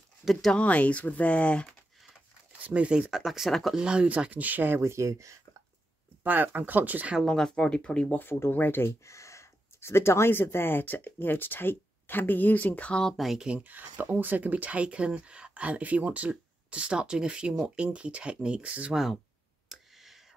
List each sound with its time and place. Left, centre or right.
0.6 s speech: left
2.6 s speech: right; by 3.7 s centre
3.7 s speech: centre
4.3 s speech: right
4.7 s speech: right
6.2 s speech: right
7.2 s speech: centre
8.1 s speech: left
9.0 s gasp: left
10.3 s speech: left
13.1 s speech: centre
13.4 s speech: centre
13.7 s speech: right
19.7 s a sound: centre